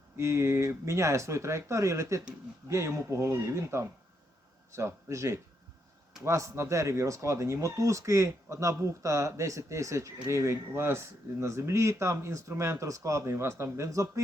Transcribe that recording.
І міняє свою траєкторію, летить, б'є йому по голові. Він там все, лежить. У вас на дереві розкладені мотузки, одна бухта 10 тисяч гривень, у вас на землі там інструмент розкладений, у вас там бензопил.